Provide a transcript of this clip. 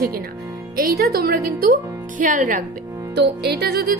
কিনা, এইটা তোমরা কিন্তু খেয়াল রাখবে। তো এটা যদি